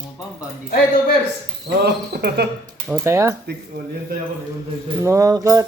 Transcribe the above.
Ay, two pairs. Oh. O, taya? Tik all. Yan tayo ako na yun, tayo. No,